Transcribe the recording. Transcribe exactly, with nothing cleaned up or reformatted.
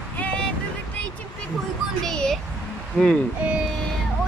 Ee, bebekler için pek uygun değil. Hmm. Ee, o